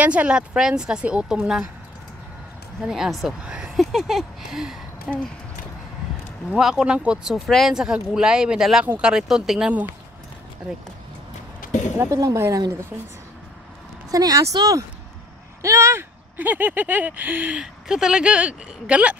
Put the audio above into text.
Yan siya lahat, friends, kasi autumn na. Saan yung aso? Ay. Nanguha ako ng kutso, friends, saka gulay. May dala akong kariton. Tingnan mo. Aray ko. Malapit lang bahay namin dito, friends. Saan yung aso? Hello ah! Ka talaga, gala.